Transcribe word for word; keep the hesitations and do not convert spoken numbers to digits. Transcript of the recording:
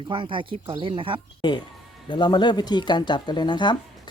ขว้างท้ายคลิปก่อนเล่นนะครับ เดี๋ยวเรามาเริ่มวิธีการจับกันเลยนะครับ